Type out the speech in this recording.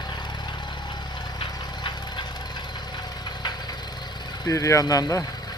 Bir yandan da.